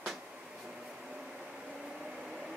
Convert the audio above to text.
(no speech)